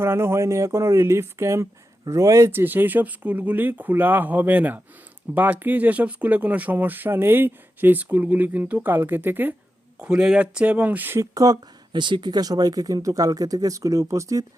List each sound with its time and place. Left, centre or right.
0.0 s speech: right
2.5 s speech: right
10.0 s speech: centre
11.2 s speech: right